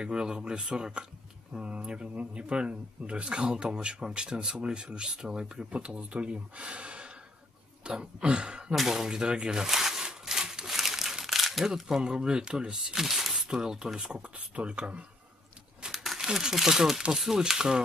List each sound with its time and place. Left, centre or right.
0.0 s speech: right
9.7 s a sound: centre
10.8 s crumpling: centre
12.0 s speech: right
13.0 s speech: centre
14.1 s speech: right
15.9 s crumpling: centre
16.3 s speech: centre